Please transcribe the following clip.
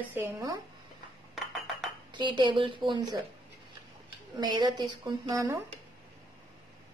Same 3 tablespoons మైదా తీసుకుంటున్నాను.